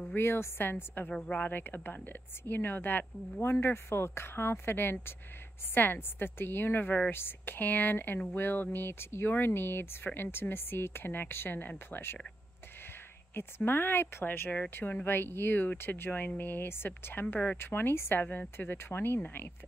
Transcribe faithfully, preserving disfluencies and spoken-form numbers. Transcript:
Real sense of erotic abundance. You know, that wonderful, confident sense that the universe can and will meet your needs for intimacy, connection, and pleasure. It's my pleasure to invite you to join me September twenty-seventh through the twenty-ninth.